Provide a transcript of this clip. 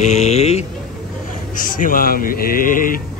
A. Si Mami A.